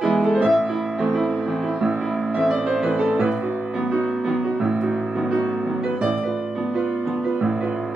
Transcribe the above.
(no speech)